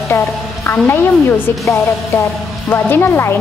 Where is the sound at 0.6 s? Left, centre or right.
Left.